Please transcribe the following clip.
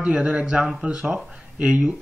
The other examples of AU.